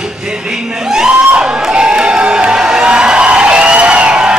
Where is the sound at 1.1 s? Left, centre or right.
Right.